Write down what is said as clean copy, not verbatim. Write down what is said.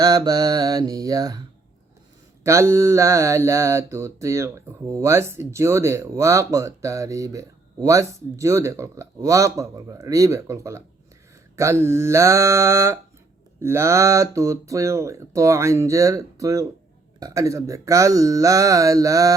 যাবানিয়া। কাল্লা লা তুতি'হু ওয়াসজুদ ওয়াকতারিব, ওয়াসজুদ কলকলা, walk কলকলা, rib কলকলা। কাল্লা লা তুতি' তো আইন জের তু আলিফ শব্দ কাল্লা লা।